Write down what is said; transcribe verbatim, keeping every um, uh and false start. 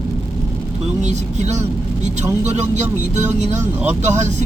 도용이 스킬은 이 정도령 겸 이도영이는 어떠한.